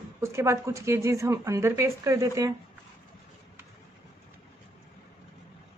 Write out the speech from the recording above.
उसके बाद कुछ केजीज हम अंदर पेस्ट कर देते हैं।